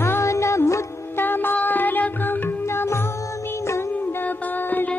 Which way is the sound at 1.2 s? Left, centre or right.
Left.